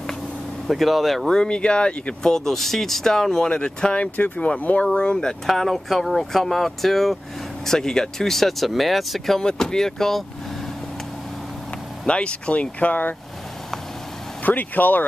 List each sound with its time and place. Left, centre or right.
0.7 s speech: centre
2.3 s speech: centre; by 4.8 s left
4.9 s speech: centre
5.5 s speech: centre
9.4 s speech: centre
12.1 s speech: left
14.4 s speech: left